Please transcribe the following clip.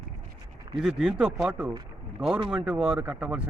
ఇది దీంతో పాటు గవర్నమెంట్ వారు కట్టవలసిన.